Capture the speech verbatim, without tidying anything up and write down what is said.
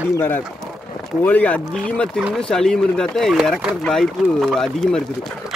அதிகம் வராது. கோழி அதிகமாக தின்னு சளியும் இருந்தால் தான் இறக்குறதுக்கு வாய்ப்பு அதிகமாக இருக்குது.